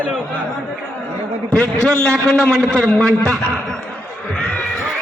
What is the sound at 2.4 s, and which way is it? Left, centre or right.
Speech, centre.